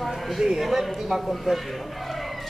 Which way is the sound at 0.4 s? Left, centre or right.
Centre.